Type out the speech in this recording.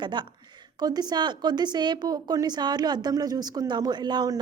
కదా. కొద్దిసేపు కొన్నిసార్లు అద్దంలో చూసుకుందాము ఎలా.